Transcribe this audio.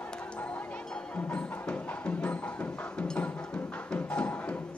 (no speech)